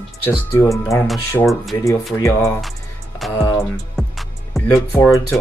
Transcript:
Just do a normal short video for y'all. Look forward to